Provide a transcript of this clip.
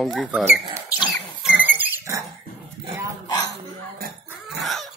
की खा रहा है।